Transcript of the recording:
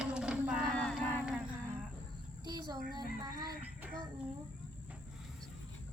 ลุงคุณป้ามากๆนะคะ ที่ส่งเงินมาให้พวกหนู